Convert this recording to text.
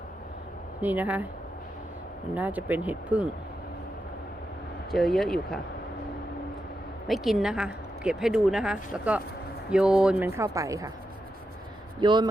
นี่นะคะ มันน่าจะเป็นเห็ดผึ้ง เจอเยอะอยู่ค่ะ ไม่กินนะคะ เก็บให้ดูนะคะ แล้วก็โยนมันเข้าไปค่ะ โยน